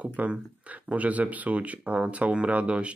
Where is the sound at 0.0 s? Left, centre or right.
Right.